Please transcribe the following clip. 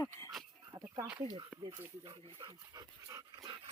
आता काठी घेते तुझ्याकडे.